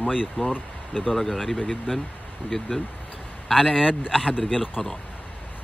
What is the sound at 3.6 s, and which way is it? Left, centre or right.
Speech, centre.